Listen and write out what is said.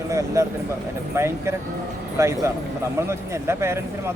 എല്ലായിടത്തിലും ഭയങ്കര പ്രൈസാണ്. അപ്പോൾ നമ്മളെന്ന് വെച്ച് കഴിഞ്ഞാൽ എല്ലാ പേരൻസിനും.